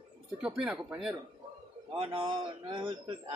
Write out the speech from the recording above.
¿Usted qué opina, compañero? No, no, no es justo.